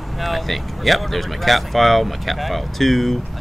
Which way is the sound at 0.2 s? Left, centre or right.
Centre.